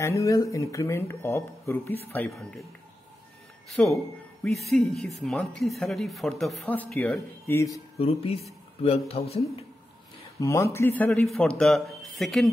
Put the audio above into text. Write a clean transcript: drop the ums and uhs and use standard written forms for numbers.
Annual increment of rupees 500. So we see his monthly salary for the first year is rupees 12,000. Monthly salary for the second